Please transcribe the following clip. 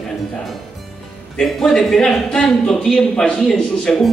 Encantado. Después de esperar tanto tiempo allí en su segundo